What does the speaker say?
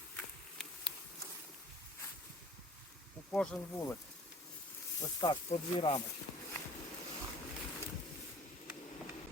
У кожен вулик. Ось так, по дві рамочки.